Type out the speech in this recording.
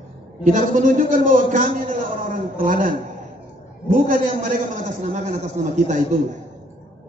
Kita harus menunjukkan bahwa kami adalah orang-orang teladan. Bukan yang mereka mengatasnamakan atas nama kita itu.